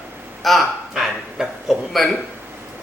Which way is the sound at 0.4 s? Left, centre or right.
Centre.